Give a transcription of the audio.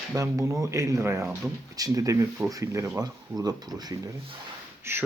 Ben bunu 50 liraya aldım. İçinde demir profilleri var. Hurda profilleri.